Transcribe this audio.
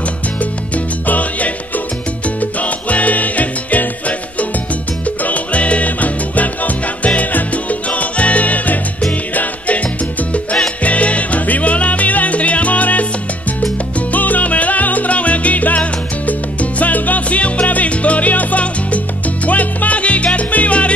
Oye tú, no juegues, que eso es un problema. Jugar con candela tú no debes, mira que te quemas. Vivo la vida entre amores, uno me da, otro me quita. Salgo siempre victorioso, pues mágica es mi varita.